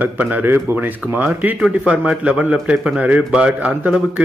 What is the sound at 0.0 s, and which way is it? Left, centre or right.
A man's voice, right.